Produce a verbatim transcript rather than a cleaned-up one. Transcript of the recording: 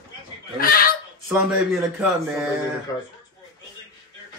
Slum Baby in the cut, man. Cut.